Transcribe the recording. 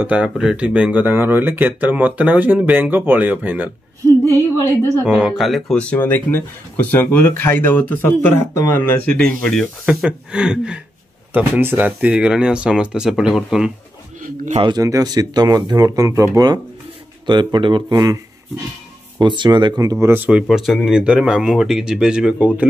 ତାପରେ ଏଠି ବେଙ୍ଗ ତାଙ୍କର ରହିଲେ କେତେବେଳେ ମତେ ଲାଗୁଛି କିନ୍ତୁ ବେଙ୍ଗ ପଳେଇବ ଫାଇନାଲ। ହଁ, ଖାଲି ଖୁସିମା ଦେଖିନେ ଖୁସିମା କହୁଛ ଖାଇଦବ ତ ସତରେ ହାତ ମାରନା, ସେ ଡେଇଁ ପଡିବ। ତ ଫ୍ରେଣ୍ଡସ୍, ରାତି ହେଇଗଲାଣି ଆଉ ସମସ୍ତେ ସେପଟେ ବର୍ତ୍ତମାନ ଖାଉଛନ୍ତି ଆଉ ଶୀତ ମଧ୍ୟ ବର୍ତ୍ତମାନ ପ୍ରବଳ। ତ ଏପଟେ ବର୍ତ୍ତମାନ ଖୁସିମା ଦେଖନ୍ତୁ ପୁରା ଶୋଇପଡିଛନ୍ତି ନିଦରେ। ମାମୁଁ ଘଟିକି ଯିବେ ଯିବେ କହୁଥିଲେ।